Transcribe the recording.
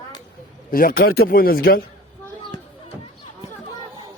Yakar top oynarız gel.